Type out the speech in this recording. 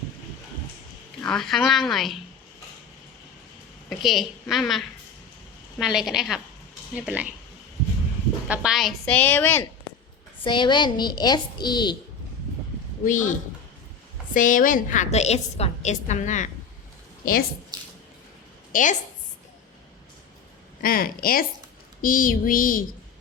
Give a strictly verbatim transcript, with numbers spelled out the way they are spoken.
เอาข้างล่างหน่อย โอเค มามา มาเลยก็ได้ครับ ไม่เป็นไร ต่อไป seven seven มี S E V seven หาตัว S ก่อน S นำหน้า S S อ่า S E V.